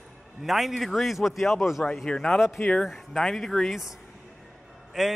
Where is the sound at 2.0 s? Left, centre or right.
Centre.